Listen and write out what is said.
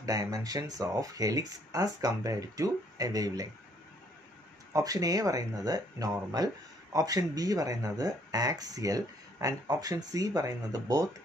Dimensions of helix as compared to a wave line. Option A പറയുന്നത് normal, option B പറയുന്നത് axial and option C പറയുന്നത് both.